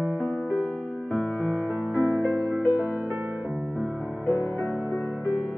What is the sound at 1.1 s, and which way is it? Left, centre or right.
Music, right.